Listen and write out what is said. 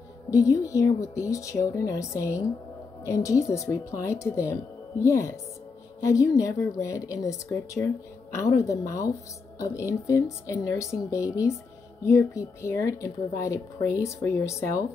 Do you hear what these children are saying? And Jesus replied to them, Yes. Have you never read in the scripture, out of the mouths of infants and nursing babies, you have prepared and provided praise for yourself?